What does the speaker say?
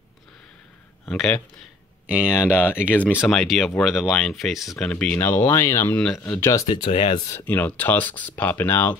Okay, and it gives me some idea of where the lion face is going to be. Now the lion, I'm going to adjust it so it has, tusks popping out.